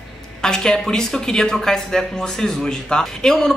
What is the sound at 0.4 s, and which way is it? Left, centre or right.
Speech, centre.